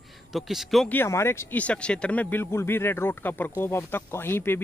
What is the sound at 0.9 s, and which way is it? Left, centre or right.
Speech, left.